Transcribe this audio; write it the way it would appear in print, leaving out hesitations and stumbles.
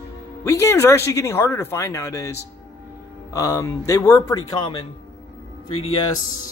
Wii games are actually getting harder to find nowadays. They were pretty common. 3DS.